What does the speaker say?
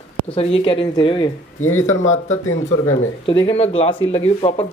तो सर ये क्या रेंज दे रहे हो ये? ये भी सर मात्र 300 रुपये में। तो देखिए मैं ग्लास सील लगी हुई, प्रॉपर।